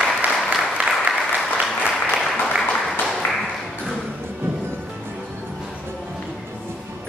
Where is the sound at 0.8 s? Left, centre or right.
Right.